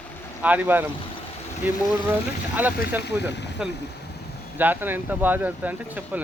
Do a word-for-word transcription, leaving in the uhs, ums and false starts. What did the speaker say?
ఆదివారం, ఈ మూడు రోజులు చాలా స్పెషల్ పూజలు. అసలు జాతర ఎంత బాగా జరుగుతుంది అంటే చెప్పలేము.